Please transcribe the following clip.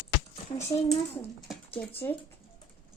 Bu şey nasıl geçecek?